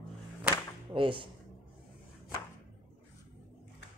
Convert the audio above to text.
Wis.